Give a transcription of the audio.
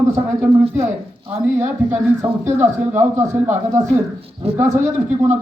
सगळ्यांच्या मिळते आहे आणि या ठिकाणी संस्थेचं असेल, गावचं असेल, भागात असेल, विकासाच्या दृष्टिकोनातून.